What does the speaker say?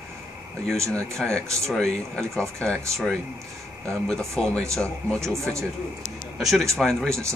Using a KX3, Elecraft KX3, with a 4 metre module fitted. I should explain the reason it's a